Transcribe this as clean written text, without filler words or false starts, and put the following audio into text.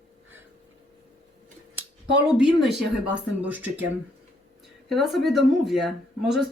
Polubimy się chyba z tym błyszczykiem. Chyba sobie domówię. Może.